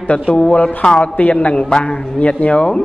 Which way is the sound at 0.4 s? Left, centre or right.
Left.